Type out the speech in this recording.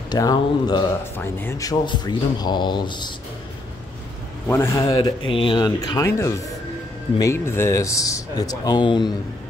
Down the financial freedom halls. Went ahead and kind of made this its own.